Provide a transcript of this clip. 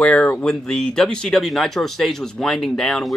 Where when the WCW Nitro stage was winding down and we